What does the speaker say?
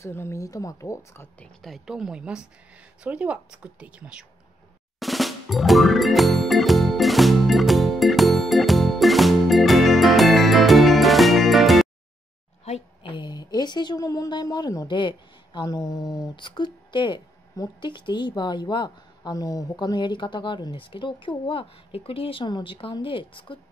通のミニトマトを使っていきたいと思います。それでは作っていきましょう。はい、衛生上の問題もあるので、作って持ってきていい場合は他のやり方があるんですけど、今日はレクリエーションの時間で作っ